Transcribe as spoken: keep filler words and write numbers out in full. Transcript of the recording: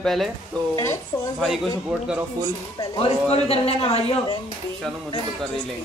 पहले तो भाई को सपोर्ट करो फुल, और इसको भी कर लेना भाइयों। चलो मुझे तो कर ही लेंगे।